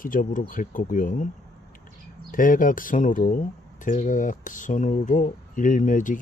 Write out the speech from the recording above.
접으로 갈 거고요. 대각선으로 1매직.